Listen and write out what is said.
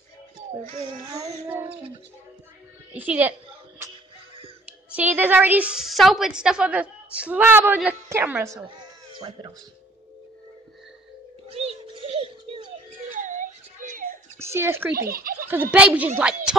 You see that? See, there's already soap and stuff on the slob on the camera, so swipe it off. See, that's creepy. Because the baby just like